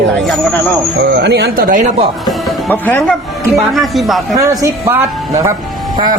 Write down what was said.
หลายอย่างกั๋นนะเนาะ เออ อันนี้อันเต้าใดนะป้อ บ่แพงครับ กี่บาท 50 บาทครับ 50 บาทนะครับ ถ้า